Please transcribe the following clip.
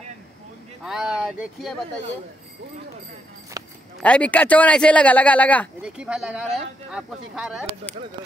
हाँ, देखिए, बताइए। अरे विकास चौहान, ऐसे लगा लगा लगा। देखिए भाई, लगा रहे हैं, आपको सिखा रहे हैं।